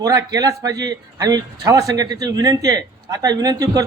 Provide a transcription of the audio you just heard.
कोरा केलाच पाहिजे. आणि छावा संघटनेची विनंती आहे, आता विनंती करतो.